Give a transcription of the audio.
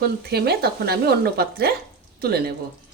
থেমে তখন আমি অন্য পাত্রে তুলে নেব।